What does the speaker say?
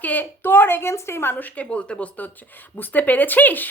তোর এগেনস্ট এই মানুষকে বলতে বসতে হচ্ছে, বুঝতে পেরেছিস?